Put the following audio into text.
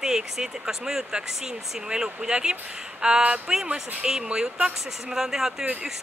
Teeksid, kas mõjutaks sind sinu elu kuidagi? Põhimõtteliselt ei mõjutaks, sest ma tahan teha tööd.